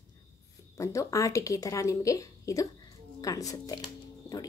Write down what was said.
ಒಂದು ಆಟಿಕೆ ಥರ ನಿಮಗೆ ಇದು ಕಾಣಿಸುತ್ತೆ ನೋಡಿ.